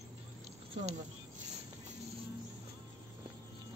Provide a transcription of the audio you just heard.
Sonra.